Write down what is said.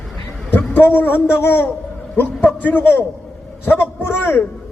특검을 한다고 윽박지르고 사법부를